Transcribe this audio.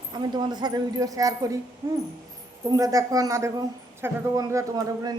আমি তোমাদের সাথে ভিডিও শেয়ার করি। তোমরা দেখো আর না দেখো সেটা তো বন্ধুরা তোমাদের উপরে।